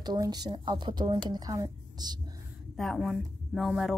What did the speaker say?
I'll put the link in the comments. That one, Melmetal.